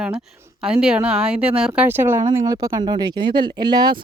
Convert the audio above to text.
അതിന്റെ നേർക്കാഴ്ചകളാണ് നിങ്ങളിപ്പോൾ കണ്ടുകൊണ്ടിരിക്കുന്നത്. ഇത് എല്ലാ.